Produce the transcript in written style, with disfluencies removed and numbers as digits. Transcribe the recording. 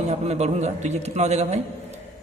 यहाँ पे मैं बढ़ूंगा तो ये कितना हो जाएगा भाई?